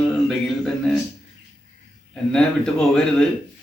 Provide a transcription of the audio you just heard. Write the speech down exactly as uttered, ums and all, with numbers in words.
ഉണ്ടെങ്കിൽ തന്നെ എന്നെ വിട്ടു പോകരുത്.